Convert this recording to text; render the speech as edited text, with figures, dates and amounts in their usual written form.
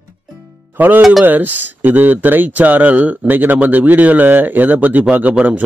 Hello yours, இது திரைச்சாரல். இன்னைக்கு நம்ம இந்த வீடியோவில் எதை பற்றி பார்க்க போகிறோம்?